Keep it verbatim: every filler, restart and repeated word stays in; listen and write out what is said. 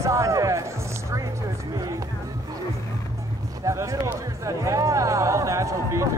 Side hit, straight to his feet. That middle, yeah. All natural features.